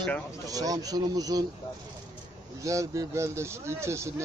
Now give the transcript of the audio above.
Samsun'umuzun güzel bir beldesi, ilçesinde.